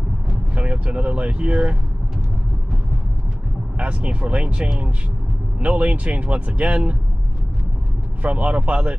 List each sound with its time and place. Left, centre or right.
0.8 s speech: right
3.7 s speech: right
8.2 s speech: right